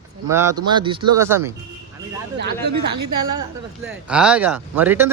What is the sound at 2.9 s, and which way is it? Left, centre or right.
Speech, right.